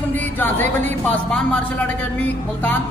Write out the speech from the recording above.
Ji, Jahanzeb Ali, Paswan martial art academy, Multan.